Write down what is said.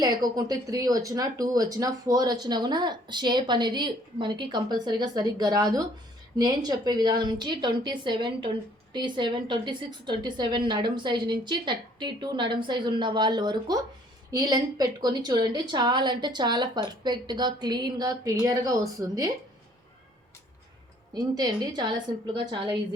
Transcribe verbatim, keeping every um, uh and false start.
లేకుంటే త్రీ వచ్చినా, టూ వచ్చినా, ఫోర్ వచ్చినా కూడా షేప్ అనేది మనకి కంపల్సరీగా సరిగ్గా రాదు. నేను చెప్పే విధానం నుంచి twenty seven twenty seven twenty six twenty seven నడుం సైజు నుంచి థర్టీ టూ నడుం సైజు ఉన్న వాళ్ళ వరకు ఈ లెంత్ పెట్టుకొని చూడండి. చాలా అంటే చాలా పర్ఫెక్ట్గా, క్లీన్గా, క్లియర్గా వస్తుంది. ఇంతే అండి, చాలా సింపుల్గా, చాలా ఈజీ.